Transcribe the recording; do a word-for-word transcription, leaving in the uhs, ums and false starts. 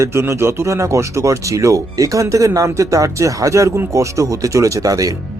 জন্য যতটা না কষ্টকর ছিল, এখান থেকে নামতে তার চেয়ে হাজার গুণ কষ্ট হতে চলেছে তাদের।